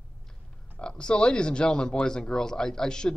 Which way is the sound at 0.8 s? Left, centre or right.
Centre.